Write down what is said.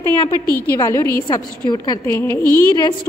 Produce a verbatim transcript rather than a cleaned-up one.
यहाँ पे टी की वैल्यू रीसब्स्टिट्यूट करते हैं। ई रेस।